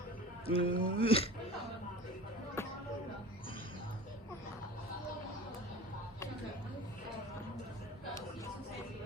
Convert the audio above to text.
อื้อ